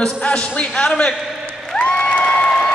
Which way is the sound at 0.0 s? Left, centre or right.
Left.